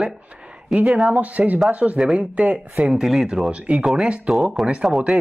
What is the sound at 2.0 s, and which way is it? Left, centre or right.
Speech, centre.